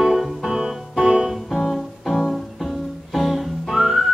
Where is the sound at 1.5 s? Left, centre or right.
Centre.